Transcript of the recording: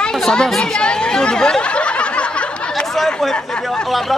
Abraço, abraço. Tudo bem? É só eu vou receber o abraço.